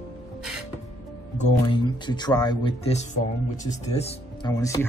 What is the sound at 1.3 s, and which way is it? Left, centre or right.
Speech, centre.